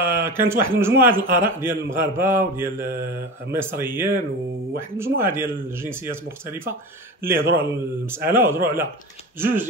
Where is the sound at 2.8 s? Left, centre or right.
Right.